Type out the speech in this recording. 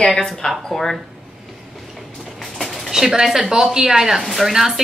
Yeah, I got some popcorn. But I said bulky items. Are we not